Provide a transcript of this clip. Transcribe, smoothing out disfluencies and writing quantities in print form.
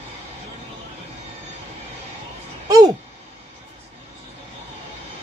Ooh!